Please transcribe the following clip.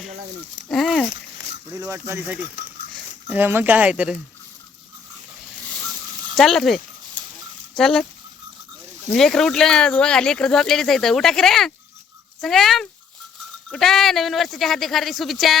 हा. पुढील वाटचालीसाठी. मग काय तर चाललात वे, चाललात. लेकर उठले ना बघा, लेकर झोपलेलीच आहे. उठा की रे संगम, उठा. नवीन वर्षाच्या हार्दिक हार्दिक शुभेच्छा.